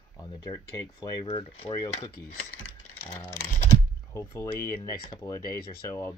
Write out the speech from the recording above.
On the dirt cake flavored Oreo cookies. Hopefully in the next couple of days or so I'll